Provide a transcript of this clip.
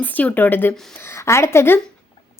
இன்ஸ்டியூட்டோடது. அடுத்தது.